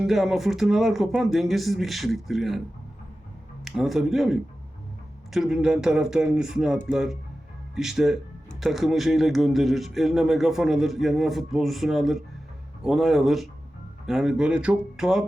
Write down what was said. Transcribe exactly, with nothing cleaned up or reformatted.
Ama fırtınalar kopan dengesiz bir kişiliktir yani. Anlatabiliyor muyum? Tribünden taraftarın üstüne atlar. İşte takımı şeyle gönderir. Eline megafon alır. Yanına futbolcusunu alır. Onay alır. Yani böyle çok tuhaf.